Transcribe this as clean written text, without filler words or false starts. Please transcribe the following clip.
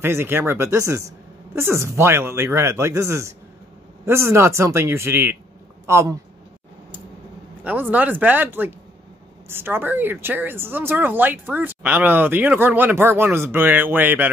Facing camera, but this is violently red. Like, this is not something you should eat. That one's not as bad. Like, strawberry or cherry, some sort of light fruit. I don't know. The unicorn one in part one was way, way better.